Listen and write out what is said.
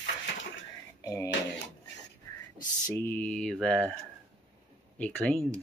And save a clean.